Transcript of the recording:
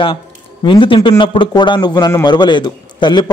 విందు తింటున్నప్పుడు కూడా నువ్వు నన్ను మరువలేదు. తల్లి.